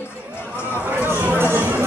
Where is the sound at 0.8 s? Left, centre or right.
Right.